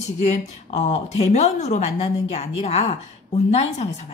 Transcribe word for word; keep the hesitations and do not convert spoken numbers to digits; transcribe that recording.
지금 어, 대면으로 만나는 게 아니라 온라인상에서.